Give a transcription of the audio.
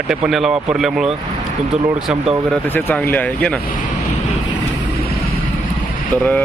पण याला वापरल्यामुळं तुमचं लोड क्षमता वगैरे अतिशय चांगली आहे. घे ना. तर.